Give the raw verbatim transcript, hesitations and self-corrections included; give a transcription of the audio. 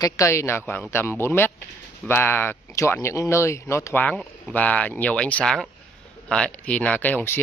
Cách cây là khoảng tầm bốn mét và chọn những nơi nó thoáng và nhiều ánh sáng. Đấy, thì là cây hồng xiêm.